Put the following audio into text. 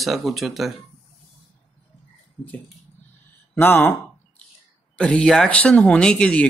ऐसा कुछ होता है। Okay, now reaction होने के लिए।